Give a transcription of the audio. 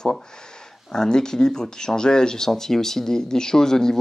Fois un équilibre qui changeait. J'ai senti aussi des choses au niveau